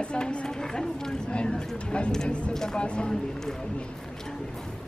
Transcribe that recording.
Nein. Weiß es nicht so dabei sein.